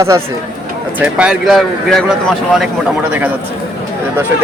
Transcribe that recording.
আছে। আচ্ছা, পায়ের গিরাগুলো তো মাশাআল্লাহ অনেক মোটা মোটা দেখা যাচ্ছে। দর্শক।